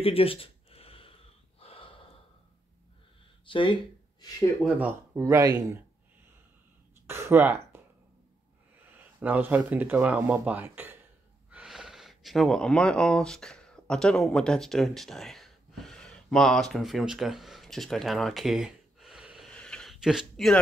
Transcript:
You could just see shit weather, rain, crap. And I was hoping to go out on my bike. Do you know what? I might ask. I don't know what my dad's doing today. I might ask him if he wants to go, just go down IKEA. Just, you know.